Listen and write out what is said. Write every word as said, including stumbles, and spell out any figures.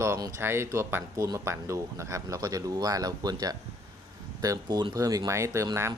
ลองใช้ตัวปั่นปูนมาปั่นดูนะครับ เราก็จะรู้ว่าเราควรจะ เติมปูนเพิ่มอีกไหมเติมน้ำ